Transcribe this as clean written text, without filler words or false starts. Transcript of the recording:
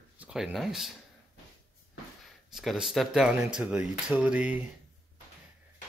It's quite nice. It's got a step down into the utility.